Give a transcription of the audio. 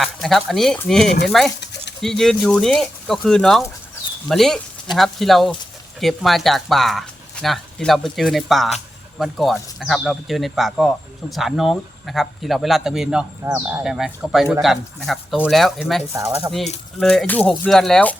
นะครับ อันนี้นี่เห็นไหมที่ยืนอยู่นี้ก็คือน้อง มะลินะครับ ที่เราเก็บมาจากป่านะที่เราไปเจอในป่าวันก่อนนะครับ เราไปเจอในป่าก็สงสารน้องนะครับ ที่เราไปลาดตระเวนเนาะ ครับ ใช่ไหมก็ไปด้วยกันนะครับ โตแล้วเห็นไหม เป็นสาวแล้วครับ นี่เลยอายุ 6 เดือนแล้ว